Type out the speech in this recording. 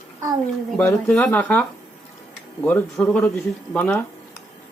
বাইরের থেকে না খা, ঘরে ছোটোখাটো জিনিস বানা।